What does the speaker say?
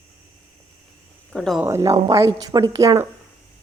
കണ്ടോ, എല്ലാം വായിച്ചു പഠിക്കുകയാണ്.